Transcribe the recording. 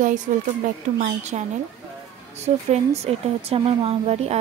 Guys, welcome back to my channel. So friends, এটা হচ্ছে আমার মামা বাড়ি।